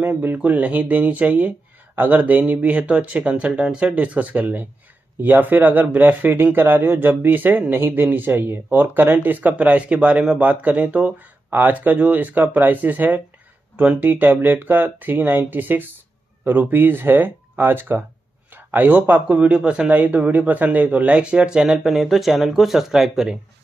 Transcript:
में बिल्कुल नहीं देनी चाहिए। अगर देनी भी है तो अच्छे कंसल्टेंट से डिस्कस कर लें, या फिर अगर ब्रेस्ट फीडिंग करा रही हो जब भी इसे नहीं देनी चाहिए। और करंट इसका प्राइस के बारे में बात करें तो आज का जो इसका प्राइसेस है 20 टैबलेट का 396 रुपीज़ है आज का। I hope आपको वीडियो पसंद आई, तो वीडियो पसंद आई तो like share, channel पर नहीं तो चैनल को सब्सक्राइब करें।